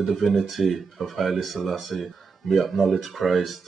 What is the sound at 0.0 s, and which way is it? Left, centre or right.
Speech, centre.